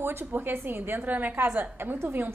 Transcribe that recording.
Útil, porque assim, dentro da minha casa é muito vento.